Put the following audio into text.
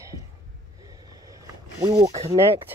We will connect